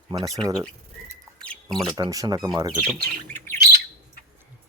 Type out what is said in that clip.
മനസ്സിനൊരു നമ്മുടെ ടെൻഷനൊക്കെ മാറിക്കിട്ടും.